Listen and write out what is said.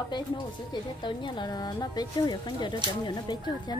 Peb hnub xwb ces thiaj tau nyiaj los noj peb caug, yuav khaub ncaws rau cov me nyuam noj peb caug thiab.